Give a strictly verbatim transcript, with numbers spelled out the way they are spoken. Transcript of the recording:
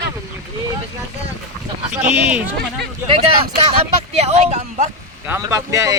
Sige. Kaga, kaambak diya oh. Kaambak dia eh.